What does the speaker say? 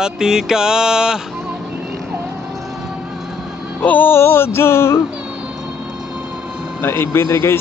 Atika. Oh, do. Na ibin rin, guys.